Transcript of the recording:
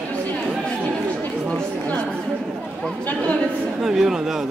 Наверное, да.